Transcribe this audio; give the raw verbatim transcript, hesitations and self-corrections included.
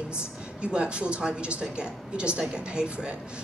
You work full time, you just don't get you just don't get paid for it.